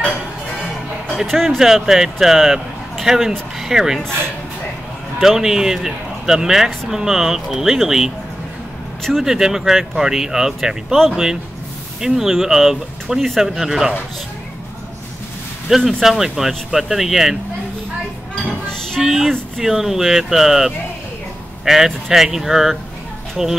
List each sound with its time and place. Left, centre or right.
1.1 s speech: centre
1.6 s speech: centre
5.2 s speech: centre
9.2 s speech: centre
13.2 s speech: centre
13.6 s speech: centre
16.0 s speech: centre
18.3 s train: centre
18.9 s speech: centre